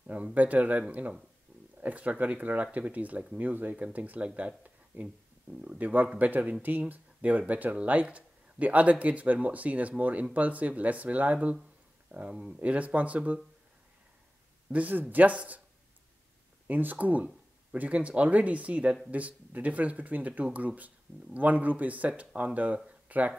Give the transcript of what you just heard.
Better and extracurricular activities like music and things like that. They worked better in teams. They were better liked. The other kids were seen as more impulsive, less reliable, irresponsible. This is just in school, but you can already see that the difference between the two groups. One group is set on the track.